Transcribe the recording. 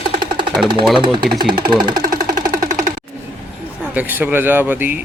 അയാൾ മോളെ നോക്കിയിട്ട് ചിരിക്കുമെന്ന്. ദക്ഷ പ്രജാപതി.